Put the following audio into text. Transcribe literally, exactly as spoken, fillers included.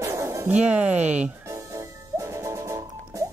Yay!